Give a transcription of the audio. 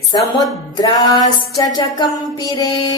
समुद्राश्च चकम्पिरे।